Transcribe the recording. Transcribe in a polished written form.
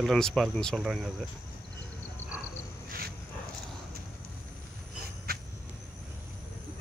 Children's பார்க்குன்னு சொல்கிறாங்க அது.